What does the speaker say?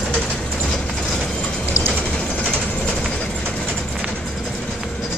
(no speech)